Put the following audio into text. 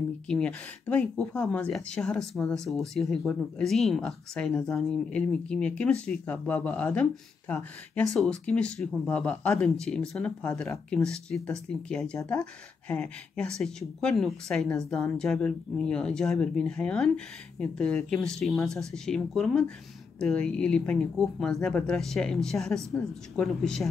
کیٖمیا۔ دَپان یہِ کوفہ منٛز، یَتھ شہرَس منٛز ہسا اوس یِہوٚے گۄڈٕنیُک عظیٖم اَکھ ساینس دان، ییٚمۍ علمِ کیٖمیا، کیمسٹری کا بابا آدم تھا۔ یہِ ہسا اوس کیمسٹری ہُنٛد بابا آدم چھِ أمِس وَنان، father of chemistry تسلیم کیا جاتا ہے۔ یہِ ہسا چھُ گۄڈٕنیُک ساینس دان جابر بن حیان، تہٕ کیمسٹری منٛز ہسا چھِ أمۍ کوٚرمُت۔ تہٕ ییٚلہِ یہِ پنٛنہِ کوفہٕ منٛز نٮ۪بر درٛاو اَمہِ شہرَس منٛز، یہِ چھُ گۄڈٕنیُکُے شہر۔